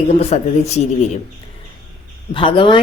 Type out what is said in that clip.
കേൾക്കുമ്പോൾ സത്യത്തിൽ ചിരി വരും. ഭഗവാൻ.